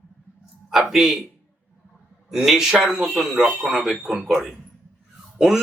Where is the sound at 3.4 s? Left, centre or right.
Right.